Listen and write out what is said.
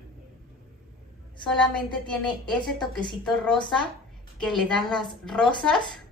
Solamente tiene ese toquecito rosa que le dan las rosas.